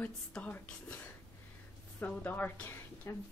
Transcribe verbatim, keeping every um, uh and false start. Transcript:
It's dark. It's so dark. You can't.